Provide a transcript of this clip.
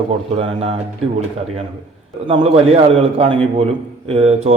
കൊടുത്തുവിടാൻ അടിപൊളി കറിയാണിത്. നമ്മൾ വലിയ ആളുകൾക്കാണെങ്കിൽ പോലും ചോറ്.